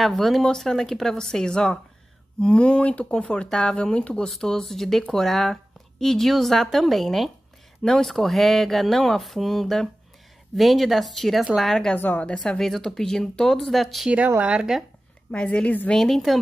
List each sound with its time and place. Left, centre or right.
0.0 s speech: centre
4.4 s speech: centre
12.1 s a woman's voice: left
12.4 s speech: centre
14.4 s speech: right
15.3 s speech: left
16.3 s speech: centre